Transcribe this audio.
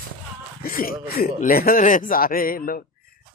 లేదు లేదు సారీ.